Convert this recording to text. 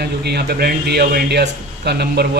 जो कि यहाँ पे ब्रांड दिया हुआ है इंडिया का नंबर 1।